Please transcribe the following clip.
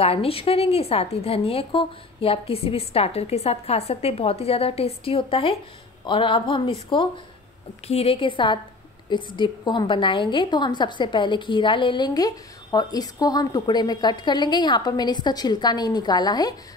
Garnish करेंगे साथ ही धनिए को। ये आप किसी भी स्टार्टर के साथ खा सकते हैं, बहुत ही ज़्यादा टेस्टी होता है। और अब हम इसको खीरे के साथ इस डिप को हम बनाएंगे। तो हम सबसे पहले खीरा ले लेंगे और इसको हम टुकड़े में कट कर लेंगे। यहाँ पर मैंने इसका छिलका नहीं निकाला है।